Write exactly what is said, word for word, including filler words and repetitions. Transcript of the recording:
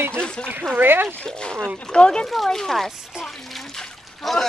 Just crashed. Oh my Go get the life vest.